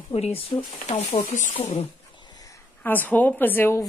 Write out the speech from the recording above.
Por isso tá um pouco escuro. As roupas eu